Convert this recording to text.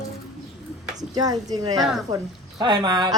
สุดยอดจริงๆเลยอ่ะทุกคน ใครมา